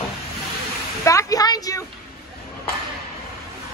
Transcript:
Back behind you.